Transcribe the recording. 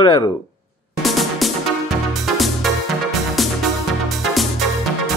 కోరారు.